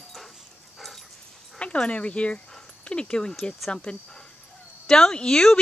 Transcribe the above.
I'm going over here. I'm gonna go and get something. Don't you